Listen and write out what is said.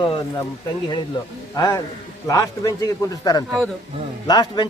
ನಮ್ಮ ತಂಗಿ ಹೇಳಿದ್ಲು, ಲಾಸ್ಟ್ ಬೆಂಚಿಗೆ ಕುಂದಿರ್ತಾರಂತೆ. Last bench.